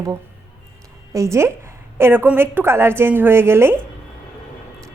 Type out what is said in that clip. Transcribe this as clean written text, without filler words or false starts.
এই যে এরকম একটু কালার চেঞ্জ হয়ে গেলেই।